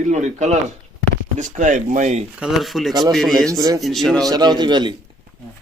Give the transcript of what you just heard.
ಇಲ್ಲಿ ನೋಡಿ, colour describe my colourful colourful experience in Sharavati Valley.